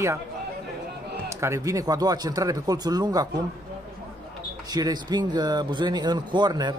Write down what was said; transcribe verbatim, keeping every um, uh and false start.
Care vine cu a doua centrare pe colțul lung acum și resping uh, buzoienii în corner.